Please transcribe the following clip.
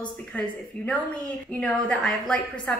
Because if you know me, you know that I have light perception.